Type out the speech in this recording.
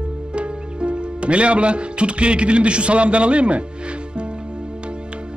Melih abla, Tutku'ya iki dilim de şu salamdan alayım mı?